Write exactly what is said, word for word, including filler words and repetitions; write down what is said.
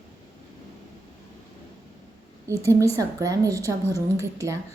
इथे मी सगळ्या मिरच्या भरून घेतल्या.